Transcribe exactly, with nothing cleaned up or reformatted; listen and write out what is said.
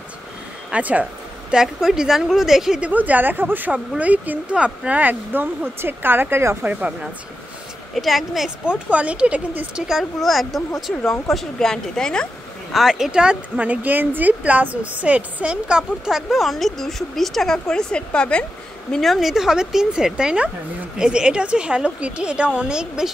আচ্ছা, তো এক এক করে ডিজাইনগুলো দেখিয়ে দেবো, যা দেখাবো সবগুলোই কিন্তু আপনারা একদম হচ্ছে কারাকারি অফারে পাবেন আজকে। এটা একদম এক্সপোর্ট কোয়ালিটি, এটা কিন্তু স্টিকারগুলো একদম হচ্ছে রং কষের গ্যারান্টি, তাই না? আর এটা মানে গেঞ্জি palazzo set same কাপড় থাকবে, অনলি দুশো বিশ টাকা করে সেট পাবেন। মিনিমাম নিতে হবে তিন সেট, তাই না? এই যে এটা হচ্ছে হ্যালো কিটি, এটা অনেক বেশি।